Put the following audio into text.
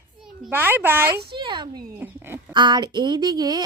Bye bye. আর এইদিকে।